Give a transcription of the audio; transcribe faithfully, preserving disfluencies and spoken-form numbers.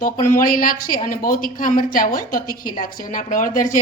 તો પણ મોળી લાગશે અને બહુ તીખા મરચાં હોય તો તીખી લાગશે. અને આપણે હળદર જે